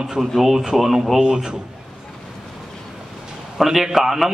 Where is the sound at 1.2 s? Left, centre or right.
Right.